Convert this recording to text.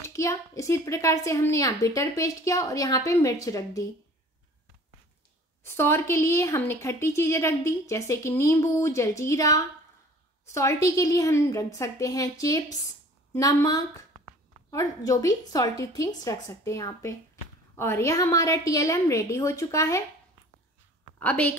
किया। इसी प्रकार से हमने यहाँ बिटर पेस्ट किया और यहाँ पे मिर्च रख दी। सौर के लिए हमने खट्टी चीज़ें रख दी जैसे कि नींबू, जलजीरा। सॉल्टी के लिए हम रख सकते हैं चिप्स, नमक और जो भी सॉल्टी थिंग्स रख सकते हैं यहाँ पे। और यह हमारा TLM ready हो चुका है। अब एक